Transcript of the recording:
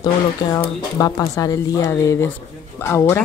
Todo lo que va a pasar el día de ahora.